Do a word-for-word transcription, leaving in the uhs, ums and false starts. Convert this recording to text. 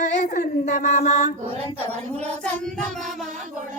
చందమామ. గోరంత వనములో చందమామ గోడ.